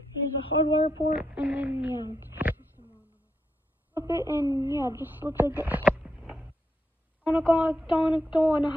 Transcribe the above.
There's a hardwire port, and then yeah, it's just flip it, and yeah, it just looks like this.